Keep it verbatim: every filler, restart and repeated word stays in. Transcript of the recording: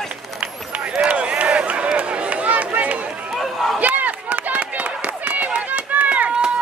Yes, well done, B U C, well done, Bird.